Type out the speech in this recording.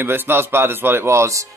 But it's not as bad as what it was.